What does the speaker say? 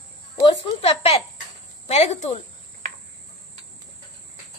1 spoon pepper மிளகுத்தூள்.